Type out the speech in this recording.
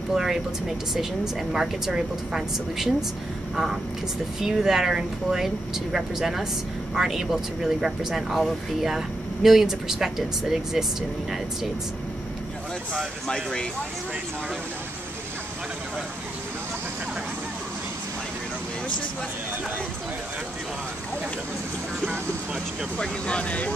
People are able to make decisions and markets are able to find solutions, because the few that are employed to represent us aren't able to really represent all of the millions of perspectives that exist in the United States. Let's migrate. Migrate our ways.